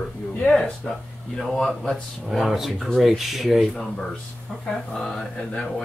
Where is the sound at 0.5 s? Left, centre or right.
Centre.